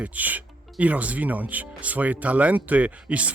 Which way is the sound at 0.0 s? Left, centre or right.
Right.